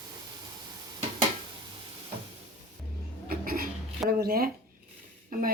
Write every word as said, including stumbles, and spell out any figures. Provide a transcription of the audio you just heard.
அளவுதான் நம்ம.